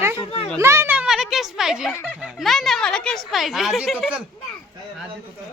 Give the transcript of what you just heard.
नाही नाही, मला कॅश पाहिजे. नाही नाही, मला कॅश पाहिजे. हा, देतो, चल.